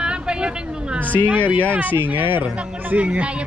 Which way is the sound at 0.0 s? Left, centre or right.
Right.